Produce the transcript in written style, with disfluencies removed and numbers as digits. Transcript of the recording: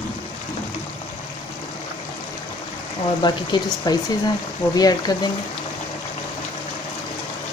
और बाकी के जो स्पाइसेस हैं वो भी ऐड कर देंगे।